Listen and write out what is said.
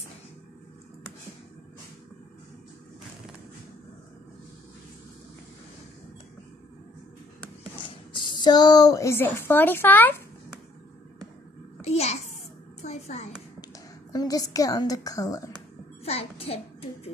So, is it 45? Yes, 45. Let me just get on the color. 5, 10, 15.